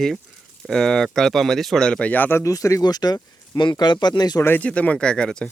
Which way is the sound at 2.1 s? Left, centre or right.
Left.